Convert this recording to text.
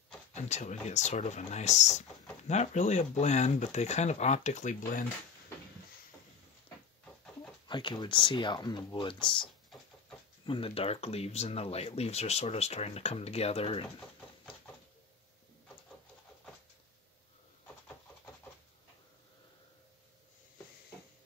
Until we get sort of a nice, not really a blend, but they kind of optically blend like you would see out in the woods when the dark leaves and the light leaves are sort of starting to come together. And